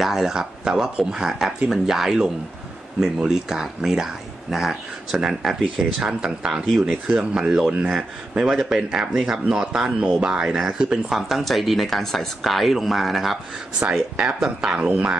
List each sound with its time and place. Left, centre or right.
0.0 s speech: centre
11.1 s speech: centre
14.1 s speech: centre
14.8 s speech: right